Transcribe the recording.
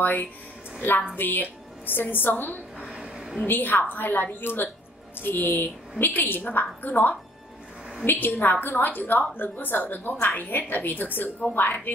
Làm việc, sinh sống, đi học hay là đi du lịch thì biết cái gì mấy bạn cứ nói, biết chữ nào cứ nói chữ đó, đừng có sợ, đừng có ngại gì hết. Tại vì thực sự không phải riêng.